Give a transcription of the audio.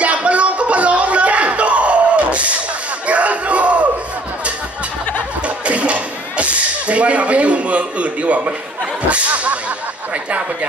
อยากประลองก็ประลองเลย อยากสู้ อยากสู้ ว่าเราไปอยู่เมืองอื่นดีกว่าไหม หายเจ้าปัญญา